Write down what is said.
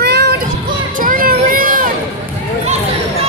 Around! Turn around!